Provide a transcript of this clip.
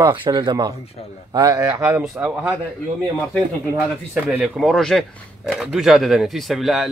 شلل دماغ. ان شاء الله. هذا يوميا مرتين تنطون هذا في سبيل عليكم. أو رجع دوجا ددني في سبيل.